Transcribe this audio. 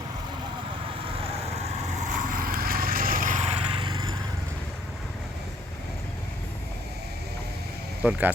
ต้นกา